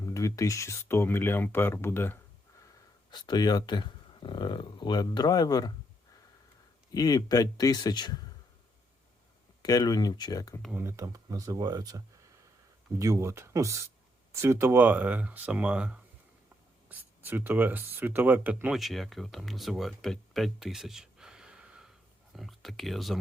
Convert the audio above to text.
2100 мА буде стояти LED драйвер і 5000 кельвінів, чи як вони там називаються, діод. Ну, цвітова сама світове пятно, чи як його там називають, 5000. Ось такі я.